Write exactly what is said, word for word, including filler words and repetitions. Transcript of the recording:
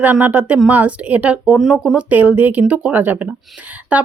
রান্নাটাতে must, এটা অন্য কোনো তেল দিয়ে কিন্তু করা যাবে না। তারপর।